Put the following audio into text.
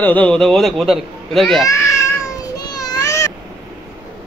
उधर उधर, वो देखो, उधर उधर गया।